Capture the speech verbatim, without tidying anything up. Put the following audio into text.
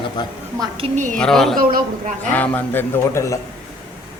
ஆமாம், கிண்ணி பரவாயில்ல. பவுல் பவுலாக கொடுக்குறாங்க. ஆமாம், இந்த இந்த ஹோட்டலில்.